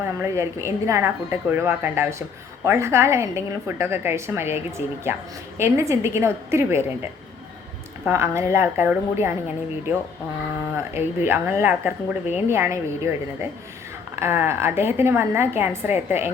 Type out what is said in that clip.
നമ്മൾ വിചാരിക്കും എന്തിനാണ് ആ ഫുഡൊക്കെ ഒഴിവാക്കേണ്ട ആവശ്യം, ഉള്ള കാലം എന്തെങ്കിലും ഫുഡൊക്കെ കഴിച്ച് മര്യാദയ്ക്ക് ജീവിക്കാം എന്ന് ചിന്തിക്കുന്ന ഒത്തിരി പേരുണ്ട്. അപ്പോൾ അങ്ങനെയുള്ള ആൾക്കാരോടും കൂടിയാണ് ഞാൻ ഈ വീഡിയോ, അങ്ങനെയുള്ള ആൾക്കാർക്കും കൂടി വേണ്ടിയാണ് ഈ വീഡിയോ ഇടുന്നത്. അദ്ദേഹത്തിന് വന്ന ക്യാൻസർ എത്ര